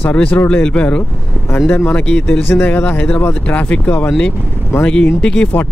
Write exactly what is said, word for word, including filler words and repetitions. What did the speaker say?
Service రోడ్లో వెళ్ళిపోయారు. And then మనకి తెలిసిందే కదా హైదరాబాద్ ట్రాఫిక్ అవన్నీ. మనకి ఇంటికి ఫార్టీ.